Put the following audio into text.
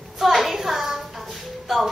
สวัสดีค่ะ ตอง